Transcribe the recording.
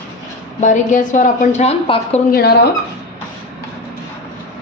बारीक गॅसवर आपण छान पाक करून घेणार आहोत.